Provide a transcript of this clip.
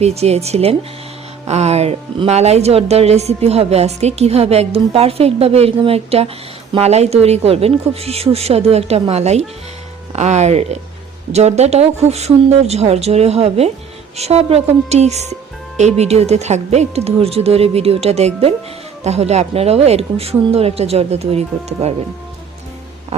চেয়েছিলেন। আর মালাই জর্দার রেসিপি হবে আজকে, কিভাবে একদম পারফেক্টভাবে এরকম একটা মালাই তৈরি করবেন, খুব সুস্বাদু একটা মালাই। আর জর্দাটাও খুব সুন্দর ঝরঝরে হবে। সব রকম টিপস এই ভিডিওতে থাকবে, একটু ধৈর্য ধরে ভিডিওটা দেখবেন, তাহলে আপনারাও এরকম সুন্দর একটা জর্দা তৈরি করতে পারবেন।